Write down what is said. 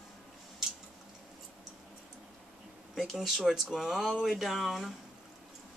Making sure it's going all the way down.